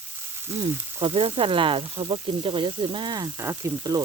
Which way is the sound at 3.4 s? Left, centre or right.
Right.